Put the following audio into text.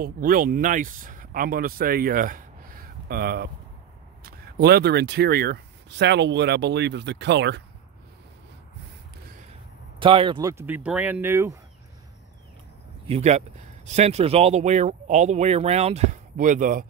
Real nice, I'm going to say, leather interior. Saddlewood, I believe, is the color. Tires look to be brand new. You've got sensors all the way around with a